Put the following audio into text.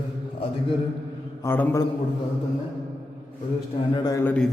അധികം ഒരു ആഡംബരം കൊടുക്കാതെ തന്നെ ഒരു സ്റ്റാൻഡേർഡായുള്ള രീതി.